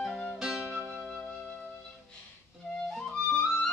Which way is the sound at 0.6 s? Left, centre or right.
Right.